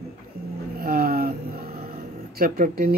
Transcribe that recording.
চ্যাপ্টারটি।